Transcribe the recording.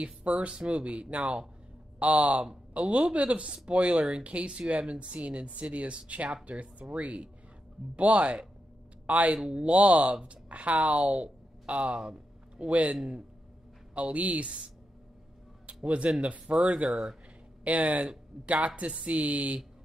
First movie. Now, a little bit of spoiler in case you haven't seen Insidious Chapter 3, but I loved how when Elise was in the further and got to see